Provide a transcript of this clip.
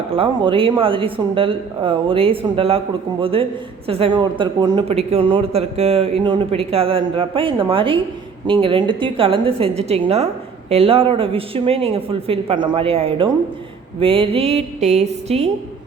பார்க்கலாம். ஒரே மாதிரி சுண்டல் ஒரே சுண்டலாக கொடுக்கும்போது சில சமயம் ஒருத்தருக்கு ஒன்று பிடிக்கும், இன்னொருத்தருக்கு இன்னொன்று பிடிக்காதன்றப்ப இந்த மாதிரி நீங்கள் ரெண்டுத்தையும் கலந்து செஞ்சிட்டிங்கன்னா எல்லாரோட விஷுமே நீங்கள் ஃபுல்ஃபில் பண்ண மாதிரி ஆகிடும். Very tasty.